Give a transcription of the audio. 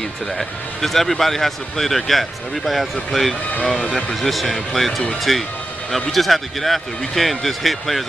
Into that. Just everybody has to play their gaps. Everybody has to play their position and play it to a T. Now, we just have to get after it. We can't just hit players.